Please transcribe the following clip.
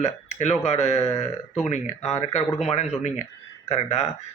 Yellow card தூக்குனீங்க, நான் red card கொடுக்க மாட்டேன்னு சொன்னீங்க, கரெக்டாக.